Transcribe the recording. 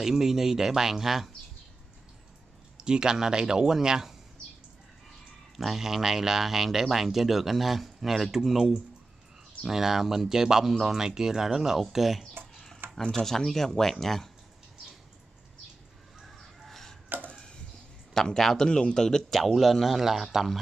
Mini để bàn ha. Chi cành là đầy đủ anh nha. Này, hàng này là hàng để bàn chơi được anh ha. Này là trung nu. Này là mình chơi bông đồ này kia là rất là ok. Anh so sánh với cái hộp quẹt nha. Tầm cao tính luôn từ đích chậu lên là tầm.